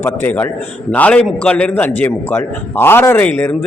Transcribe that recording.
10:15, 4:45லேருந்து 5:45, 6:30லேருந்து.